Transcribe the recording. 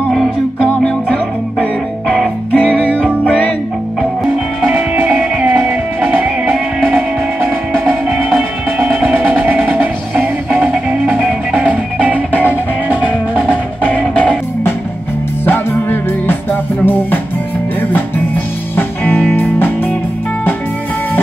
Won't you call me on telephone, baby? Give you a ring. Side the river, you stop and hold everything.